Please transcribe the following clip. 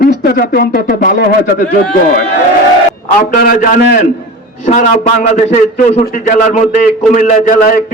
20টা যাতে অন্তত ভালো হয়, যাতে যোগ্য হয়। আপনারা জানেন সারা বাংলাদেশের 64 জেলার মধ্যে কুমিল্লা জেলা একটি।